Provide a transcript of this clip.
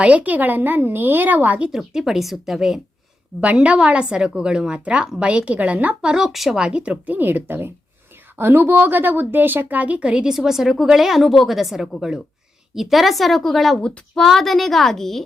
ಬಯಕೆಗಳನ್ನು ನೇರವಾಗಿ ತೃಪ್ತಿಪಡಿಸುತ್ತವೆ. ಬಂಡವಾಳ ಸರಕುಗಳು ಮಾತ್ರ ಬಯಕೆಗಳನ್ನು ಪರೋಕ್ಷವಾಗಿ ತೃಪ್ತಿ ನೀಡುತ್ತವೆ. ಅನುಭೋಗದ ಉದ್ದೇಶಕ್ಕಾಗಿ ಖರೀದಿಸುವ ಸರಕುಗಳೇ ಅನುಭೋಗದ ಸರಕುಗಳು. ಇತರ ಸರಕುಗಳ ಉತ್ಪಾದನೆಗಾಗಿ.